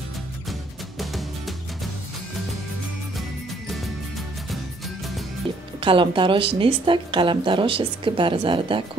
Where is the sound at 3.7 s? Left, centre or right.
Centre.